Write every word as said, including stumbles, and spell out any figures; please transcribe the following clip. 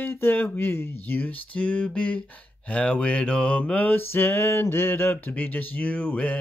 That we used to be, how it almost ended up to be just you.